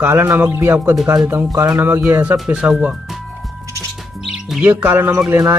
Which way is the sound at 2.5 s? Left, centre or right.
Centre.